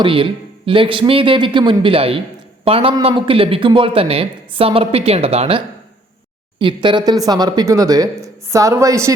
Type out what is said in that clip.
മുറിയിൽ ലക്ഷ്മി ദേവിക്ക് മുൻപിലായി പണം നമുക്ക് ലഭിക്കുമ്പോൾ തന്നെ സമർപ്പിക്കേണ്ടതാണ്. ഇത്തരത്തിൽ സമർപ്പിക്കുന്നത് സർവൈശ്വര്യ.